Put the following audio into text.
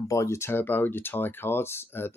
Buy your turbo, your tyre cards.